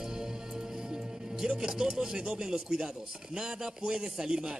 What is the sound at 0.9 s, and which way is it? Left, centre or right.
Music, right.